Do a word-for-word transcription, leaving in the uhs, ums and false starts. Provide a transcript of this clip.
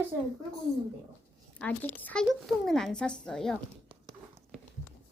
풀고 있는데요. 아직 사육통은 안 샀어요.